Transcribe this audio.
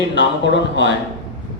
নামকরণ হয়।